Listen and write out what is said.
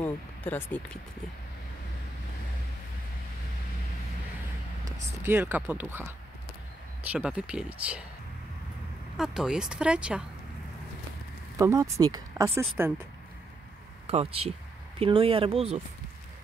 Teraz nie kwitnie. To jest wielka poducha. Trzeba wypielić. A to jest Frecia. Pomocnik, asystent koci. Pilnuje arbuzów.